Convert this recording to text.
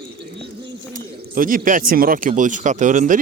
Тоді 5-7 років будуть шукати орендарів.